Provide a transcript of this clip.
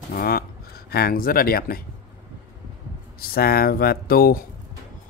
Đó, hàng rất là đẹp này. Savato.